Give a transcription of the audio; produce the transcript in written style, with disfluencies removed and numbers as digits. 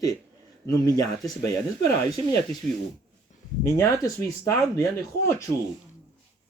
Ну, міняти себе я не збираюся, міняти свій ум. Міняти свій стан я не хочу.